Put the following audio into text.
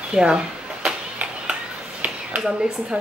Ja. Also am nächsten Tag.